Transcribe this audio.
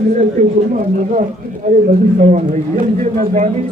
Miletê Kurmanc nizam tu karê mezin ser wan heye. Yek jê nezanî.